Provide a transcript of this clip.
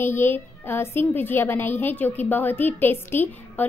ये सिंग भुजिया बनाई है जो कि बहुत ही टेस्टी और।